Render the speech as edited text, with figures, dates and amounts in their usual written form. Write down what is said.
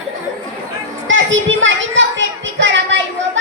तशी बी माझी तब्येत बी खराब आहे.